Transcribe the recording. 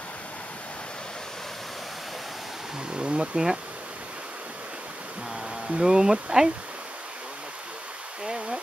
Lumot nga. Lumot ay. Lumot yun. Eh, nga.